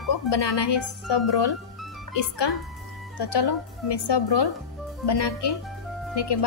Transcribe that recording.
को बनाना है सब रोल इसका। तो चलो मैं सब रोल बना के।